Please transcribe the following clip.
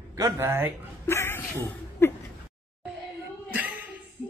Goodbye.